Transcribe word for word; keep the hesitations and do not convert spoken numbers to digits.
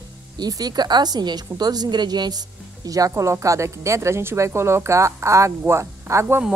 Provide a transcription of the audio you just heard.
E fica assim, gente, com todos os ingredientes já colocados aqui dentro, a gente vai colocar água, água.